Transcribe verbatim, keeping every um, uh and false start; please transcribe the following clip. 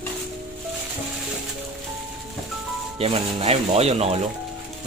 Vậy mình nãy mình bỏ vô nồi luôn.